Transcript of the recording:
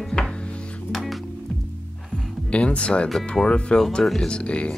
Inside the portafilter is a